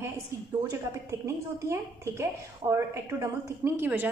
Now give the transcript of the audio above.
है, इसकी दो जगह पे थिकनिंग्स होती हैं, ठीक है, और एक्टोडर्मल थिकनिंग की वजह